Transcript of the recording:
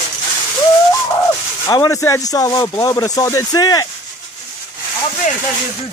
I want to say I just saw a low blow, but I saw didn't see it.